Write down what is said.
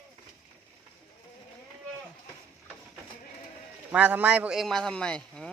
มาทำไมพวกเองมาทำไม?